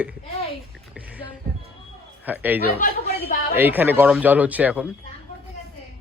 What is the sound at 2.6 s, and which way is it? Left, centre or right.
Speech, left.